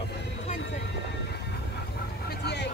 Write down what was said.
20. 28.